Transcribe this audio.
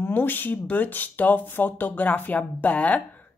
Musi być to fotografia B.